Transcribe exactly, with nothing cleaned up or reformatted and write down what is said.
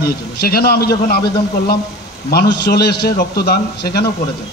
দিয়েছিল। সেখানেও আমি যখন আবেদন করলাম, মানুষ চলে এসে রক্তদান সেখানেও করেছেন।